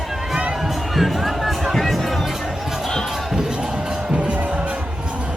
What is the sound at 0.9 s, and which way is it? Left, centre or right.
Music, centre.